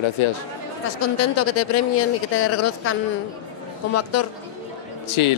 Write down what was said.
Gracias. ¿Estás contento que te premien y que te reconozcan como actor? Sí.